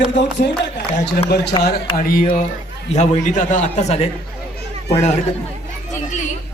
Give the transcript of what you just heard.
करत आहोत. Batch number 4 आणि ह्या वहिनी तर आता आत्ताच आले, पण हरकत नाही. जिंकली.